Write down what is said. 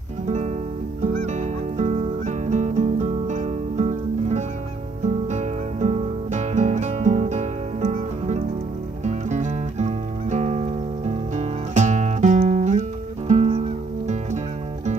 (no speech)